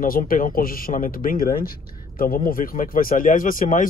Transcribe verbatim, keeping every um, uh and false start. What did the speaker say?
Nós vamos pegar um congestionamento bem grande, então vamos ver como é que vai ser. Aliás, vai ser mais